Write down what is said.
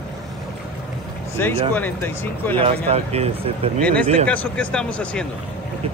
6:45 de la mañana. Hasta que se termine el En este día. Caso, ¿qué estamos haciendo? Aquí.